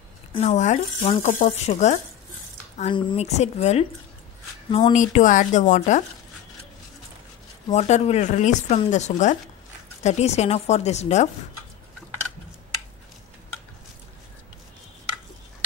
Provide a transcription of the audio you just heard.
Now add 1 cup of sugar and mix it well. No need to add the water. Water will release from the sugar. That is enough for this duff.